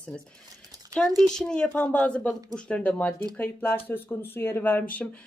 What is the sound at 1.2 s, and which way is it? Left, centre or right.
Speech, centre.